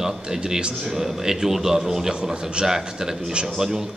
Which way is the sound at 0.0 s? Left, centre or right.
Centre.